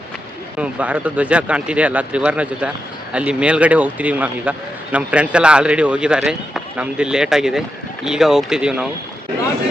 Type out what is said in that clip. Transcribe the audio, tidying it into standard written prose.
ಭಾರತ ಧ್ವಜ ಕಾಣ್ತಿದೆ ಅಲ್ಲ, ತ್ರಿವರ್ಣ ಧ್ವಜ, ಅಲ್ಲಿ ಮೇಲ್ಗಡೆ ಹೋಗ್ತಿದೀವಿ ನಾವೀಗ. ನಮ್ಮ ಫ್ರೆಂಡ್ಸ್ ಎಲ್ಲ ಆಲ್ರೆಡಿ ಹೋಗಿದ್ದಾರೆ, ನಮ್ದು ಲೇಟ್ ಆಗಿದೆ, ಈಗ ಹೋಗ್ತಿದೀವಿ ನಾವು.